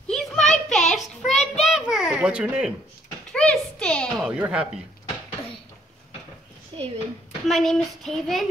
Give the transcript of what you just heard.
He's my best friend ever. But what's your name? Tristan. Oh, you're happy. Taven. My name is Taven.